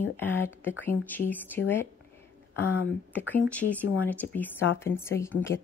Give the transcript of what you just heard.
You add the cream cheese to it. The cream cheese, you want it to be softened so you can get